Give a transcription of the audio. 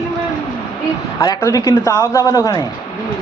আর একটা যদি কিনতে তাও যাবেন ওখানে।